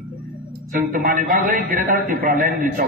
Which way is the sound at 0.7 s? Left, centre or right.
Right.